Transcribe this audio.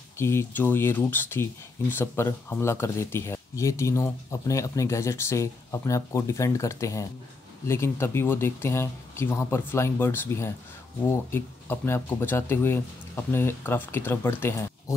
कि जो ये रूट्स थी इन सब पर हमला कर देती है। ये तीनों अपने अपने गैजेट से अपने आप को डिफेंड करते हैं, लेकिन तभी वो देखते हैं कि वहाँ पर फ्लाइंग बर्ड्स भी हैं। वो एक अपने आप को बचाते हुए अपने क्राफ्ट की तरफ बढ़ते हैं। और।